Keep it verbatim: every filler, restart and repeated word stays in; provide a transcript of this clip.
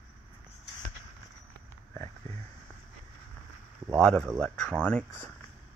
Back there. A lot of electronics.